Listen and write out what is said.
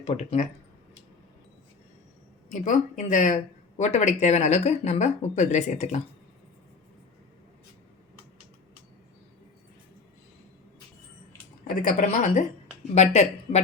போட்டுக்கோங்க. இப்போது இந்த ஓட்டை வடைக்கு தேவையான அளவுக்கு நம்ம உப்பு இதில் சேர்த்துக்கலாம். அதுக்கப்புறமா வந்து பட்டர்.